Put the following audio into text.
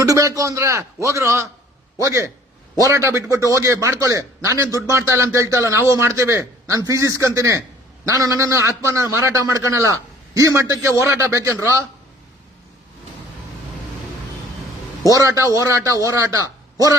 ದುಡ್ಡು ಬೇಕು ಅಂದ್ರೆ ಹೋಗ್ರೋ, ಹೋಗಿ ಹೋರಾಟ ಬಿಟ್ಬಿಟ್ಟು ಹೋಗಿ ಮಾಡ್ಕೊಳ್ಳಿ. ನಾನೇನ್ ದುಡ್ಡು ಮಾಡ್ತಾ ಇಲ್ಲ ಅಂತ ಹೇಳ್ತಾ ಇಲ್ಲ, ನಾವು ಮಾಡ್ತೀವಿ. ನಾನು ಫೀಸ್ ಇಸ್ಕೊಂತೀನಿ, ನಾನು ನನ್ನನ್ನು ಆತ್ಮನ ಮಾರಾಟ ಮಾಡ್ಕೊಳಲ್ಲ. ಈ ಮಟ್ಟಕ್ಕೆ ಹೋರಾಟ ಬೇಕೇನ್ರ? ಹೋರಾಟ, ಹೋರಾಟ, ಹೋರಾಟ, ಹೋರಾಟ.